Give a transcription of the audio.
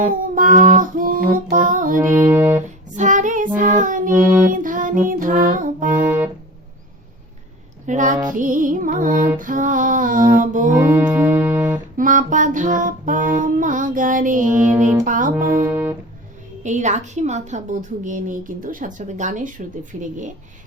বাহু পরে সারে সানি ধানি ধাপা, রাখি মাথা বধূ মাপা ধাপা মাগারে রে পাপা। এই রাখি মাথা বধূ গেয়ে নিয়ে কিন্তু সাথে সাথে গানের শুরুতে ফিরে গিয়ে।